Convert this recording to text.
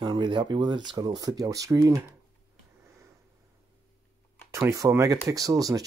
And I'm really happy with it. It's got a little flip out screen, 24 megapixels, and it